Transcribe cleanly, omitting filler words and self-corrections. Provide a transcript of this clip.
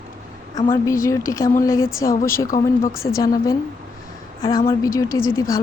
আমার ভিডিওটি কেমন লেগেছে অবশ্যই কমেন্ট বক্সে জানাবেন। আর আমার ভিডিওটি যদি ভালো